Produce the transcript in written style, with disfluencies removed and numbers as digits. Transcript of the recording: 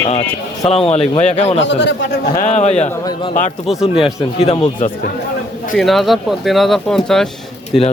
আচ্ছা, সালামু আলাইকুম ভাইয়া, কেমন আছেন? হ্যাঁ ভাইয়া, পাট তো প্রচুর নিয়ে আসছেন, কি দাম বলছে আজকে? 3000, 3050।